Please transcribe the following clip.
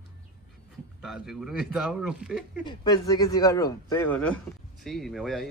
Estaba seguro que estaba a romper. Pensé que se iba a romper, boludo. Sí, me voy a ir.